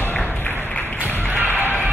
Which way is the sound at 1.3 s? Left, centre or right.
Right.